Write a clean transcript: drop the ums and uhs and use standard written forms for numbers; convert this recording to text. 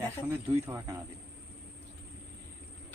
একসঙ্গে দুই থোকা কাঁকড়া দিল।